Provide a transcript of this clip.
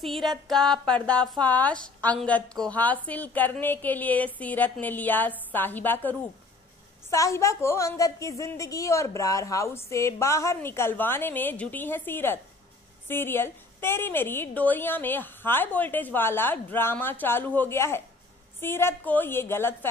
सीरत का पर्दाफाश, अंगद को हासिल करने के लिए सीरत ने लिया साहिबा का रूप। साहिबा को अंगद की जिंदगी और बरार हाउस से बाहर निकलवाने में जुटी है सीरत। सीरियल तेरी मेरी डोरियां में हाई वोल्टेज वाला ड्रामा चालू हो गया है। सीरत को ये गलत।